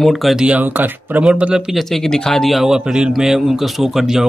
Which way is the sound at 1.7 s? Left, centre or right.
Centre.